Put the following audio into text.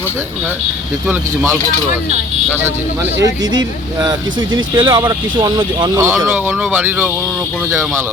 মধ্যে ওরা দেখতে পেলাম কিছু মালপত্র আছে কাঁচা জিনিস। মানে এই দিদির কিছু জিনিস পেলেও আবার কিছু অন্য অন্য অন্য অন্য বাড়িরও অন্য কোনো জায়গায় মাল।